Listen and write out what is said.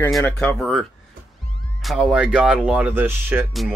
I'm going to cover how I got a lot of this shit and